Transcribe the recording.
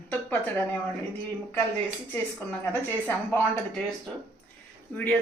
తొక్కు పచ్చడి అనేవాళ్ళు. ఇది ముక్కలు చేసి చేసుకున్నాం కదా, చేసాము, బాగుంటుంది టేస్ట్. వీడియో.